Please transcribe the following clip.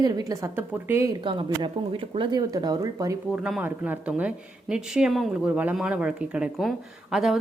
வீட்டில் சத்தம் போட்டுட்டே இருக்காங்க அப்படின்றப்போ உங்கள் வீட்டில் குலதெய்வத்தோட அருள் பரிபூர்ணமாக இருக்குன்னு அர்த்தங்க. நிச்சயமாக உங்களுக்கு ஒரு வளமான வாழ்க்கை கிடைக்கும். அதாவது.